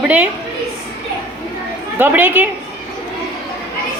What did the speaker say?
ગબડે ગબડે કે?